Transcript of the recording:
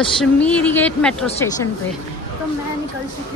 Kashmiri gate metro station पे। तो मैं निकल चुकी।